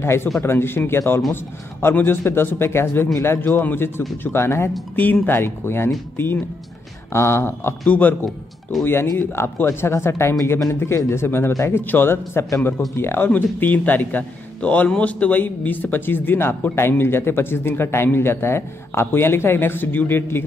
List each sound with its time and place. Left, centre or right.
0.0 s a man's voice: left
7.8 s a man's voice: left
11.8 s a man's voice: left
13.3 s a man's voice: left